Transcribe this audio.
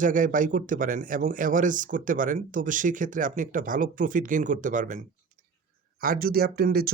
জায়গায় বাই করতে পারেন এবং অ্যাভারেজ করতে পারেন, তবে সেই ক্ষেত্রে আপনি একটা ভালো প্রফিট গেইন করতে পারবেন। আর যদি আপ ট্রেন্ডে